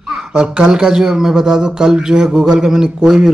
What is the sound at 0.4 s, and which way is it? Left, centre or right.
A man's voice, centre.